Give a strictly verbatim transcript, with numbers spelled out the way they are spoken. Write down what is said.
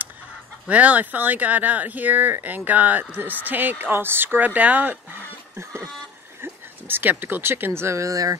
Well, I finally got out here and got this tank all scrubbed out. Some skeptical chickens over there.